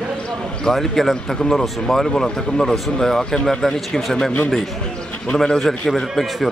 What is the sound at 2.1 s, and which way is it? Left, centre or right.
Speech, centre.